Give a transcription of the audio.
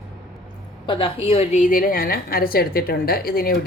അപ്പോൾ അതാ ഈ ഒരു രീതിയിൽ ഞാൻ അരച്ചെടുത്തിട്ടുണ്ട്. ഇതിനി.